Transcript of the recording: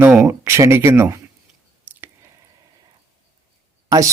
ക്ഷണിക്കുന്നു.